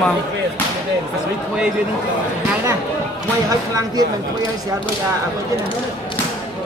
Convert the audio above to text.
អាស្វីទ្វេវានឹងហើយណាថ្មីហើយខ្លាំងទៀតមិនថ្មីហើយស្រាប់ដូចអាវិញទេណា។